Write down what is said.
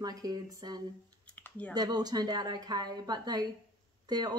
My kids, and they've all turned out okay, but they're